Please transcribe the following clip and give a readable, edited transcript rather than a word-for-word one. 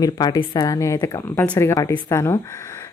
మీరు పాటిస్తారా? నేనైతే కంపల్సరీగా పాటిస్తాను.